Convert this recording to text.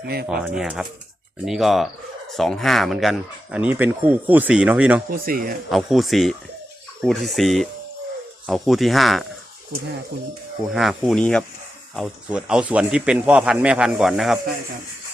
อ๋อเนี่ยครับ อันนี้ก็25เหมือนกัน อันนี้เป็นคู่สี่เนาะพี่เนาะ คู่สี่อ่ะ เอาคู่สี่คู่ที่สี่เอาคู่ที่ห้า คู่ห้าคู่ คู่ห้าคู่นี้ครับ เอาส่วนที่เป็นพ่อพันธุ์แม่พันธุ์ก่อนนะครับ ใช่ครับ